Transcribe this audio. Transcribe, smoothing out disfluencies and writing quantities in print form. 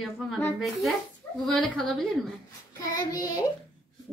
Yapamadım. Bekle. Bu böyle kalabilir mi? Kalabilir.